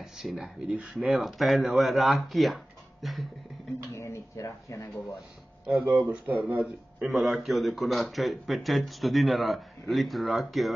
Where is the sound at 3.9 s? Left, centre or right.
Left.